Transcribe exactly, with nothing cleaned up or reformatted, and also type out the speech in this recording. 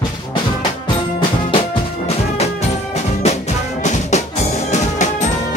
(no speech)